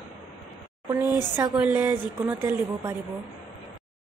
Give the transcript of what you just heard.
আপুনি ইচ্ছা কৰিলে যিকোনো তেল দিব পাৰিব।